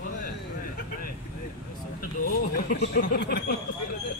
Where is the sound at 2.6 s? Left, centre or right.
Left.